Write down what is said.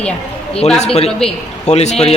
એ બાપ દીકરો બે. પોલીસ.